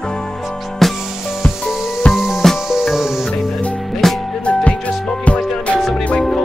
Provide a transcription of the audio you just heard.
Hey, isn't it dangerous smoking like that? I mean, somebody might call.